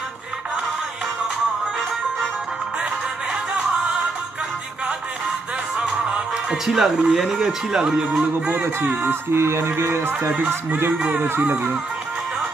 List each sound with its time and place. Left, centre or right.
6.0 s music: centre
6.5 s speech: centre
8.2 s speech: right
8.6 s music: right
11.0 s speech: centre
11.2 s music: right